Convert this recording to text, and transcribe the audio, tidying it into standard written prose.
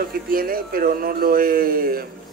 Que tiene, pero no lo he.